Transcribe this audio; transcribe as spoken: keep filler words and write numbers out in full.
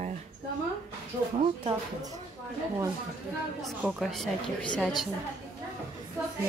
Вот так вот. Вон сколько всяких всячин.